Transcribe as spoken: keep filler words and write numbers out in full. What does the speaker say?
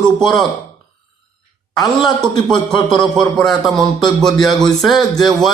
ওপৰত আল্লাহ কৰ্তৃপক্ষৰ তৰফৰ পৰা এটা মন্তব্য দিয়া গৈছে যে।